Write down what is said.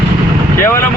కేవలం.